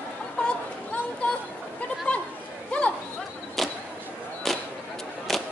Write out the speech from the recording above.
Empat langkah ke depan, jalan.